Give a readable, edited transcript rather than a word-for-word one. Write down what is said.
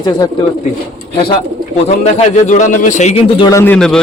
থাকতে পারতি। ফেসা প্রথম দেখায় যে জোড়া নেবে সেই কিন্তু জোড়া নিয়ে নেবে।